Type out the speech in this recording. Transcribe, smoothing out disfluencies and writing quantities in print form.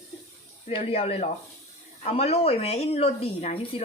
เรียวๆเลยเหรอ เอามาโรยไหมอินรสดีนะยูซี